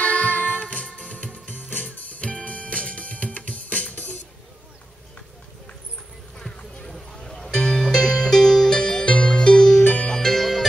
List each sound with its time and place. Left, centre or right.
0.0 s music: left
1.5 s music: left
1.9 s music: left
7.2 s music: centre; by 9.6 s left
9.6 s music: centre